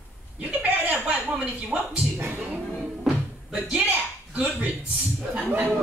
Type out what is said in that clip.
You can marry that white woman if you want to, but get out. Good riddance.